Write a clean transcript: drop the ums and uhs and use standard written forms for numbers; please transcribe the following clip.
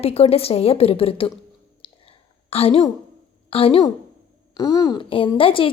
കൊണ്ട് ശ്രേയ പിറുപിറുത്തു. അനു, അനു. എന്താ ചേച്ചി?